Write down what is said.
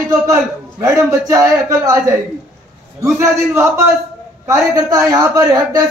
तो कल मैडम बच्चा है, अकल आ जाएगी। दूसरा दिन वापस कार्यकर्ता यहाँ पर हेल्प डेस्क।